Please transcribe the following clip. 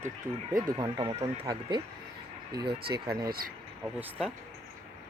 একটু উঠবে, 2 ঘন্টা মতন থাকবে। এই হচ্ছে এখানের অবস্থা।